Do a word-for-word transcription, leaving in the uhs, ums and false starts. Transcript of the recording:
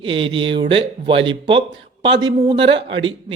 ഏരിയയുടെ വലിപ്പം പതിമൂന്നര അടി.